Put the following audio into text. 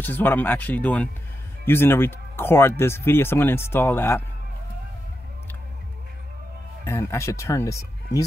Which is what I'm actually doing, using to record this video. So I'm going to install that. And I should turn this music.